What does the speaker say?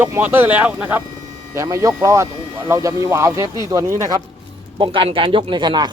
ยกมอเตอร์แล้วนะครับ แต่ไม่ยกเพราะว่าเราจะมีวาล์ว safety ตัวนี้นะครับ ป้องกันการยกในขณะ